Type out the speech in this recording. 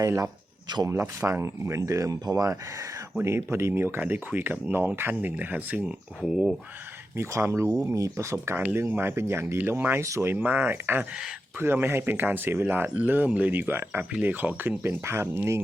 รับชมรับฟังเหมือนเดิม เพราะว่า วันนี้พอดีมีโอกาสได้คุยกับน้องท่านหนึ่งนะครับ ซึ่งโอ้โห มีความรู้มีประสบการณ์เรื่องไม้เป็นอย่างดีแล้วไม้สวยมากอ่ะเพื่อไม่ให้เป็นการเสียเวลาเริ่มเลยดีกว่าอ่ะพี่เลขอขึ้นเป็นภาพนิ่ง